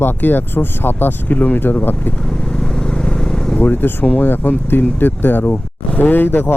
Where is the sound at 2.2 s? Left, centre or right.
Centre.